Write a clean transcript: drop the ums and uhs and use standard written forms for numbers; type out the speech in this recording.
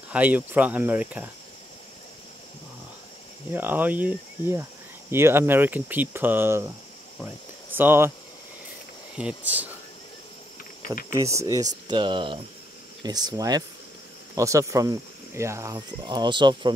How you from America? Yeah, are you? Yeah, you American people, right? So this is his wife, also from, yeah, also from.